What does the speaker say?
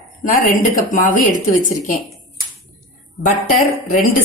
நான் 2 கப் மாவு எடுத்து வச்சிருக்கேன். பட்டர் 2.